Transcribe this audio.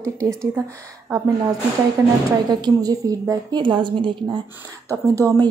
ही tasty था। आपने लाजमी ट्राई करना है, ट्राई करके मुझे फीडबैक भी लाजमी देखना है। तो अपनी दुआ में।